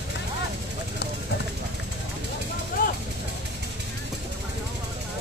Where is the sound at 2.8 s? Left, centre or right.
Left.